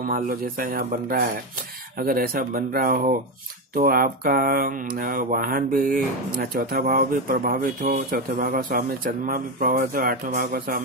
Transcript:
मान लो जैसा यहाँ बन रहा है, अगर ऐसा बन रहा हो तो आपका वाहन भी, चौथा भाव भी प्रभावित हो, चौथे भाव का स्वामी चंद्रमा भी प्रभावित हो, आठवें भाव का स्वामी।